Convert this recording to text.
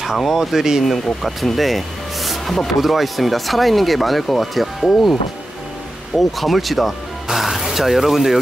장어들이 있는 곳 같은데 한번 보도록 하겠습니다. 살아있는 게 많을 것 같아요. 오우, 오우, 가물치다. 자, 여러분들.